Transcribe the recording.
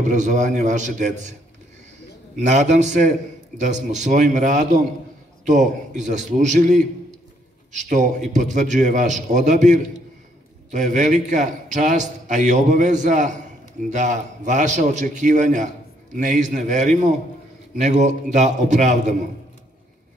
Obrazovanje vaše dece. Nadam se da smo svojim radom to i zaslužili, što i potvrđuje vaš odabir. To je velika čast, a i obaveza da vaša očekivanja ne izneverimo, nego da opravdamo.